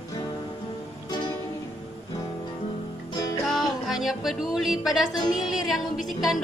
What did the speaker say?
Kau hanya peduli pada semilir yang membisikkan.